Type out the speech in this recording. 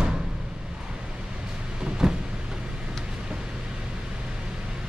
(no speech)